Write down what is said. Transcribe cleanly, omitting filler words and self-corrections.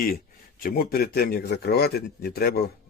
І чому перед тим, як закривати, не треба.